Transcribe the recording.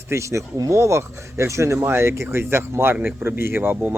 Умовах, якщо немає якихось захмарних пробігів або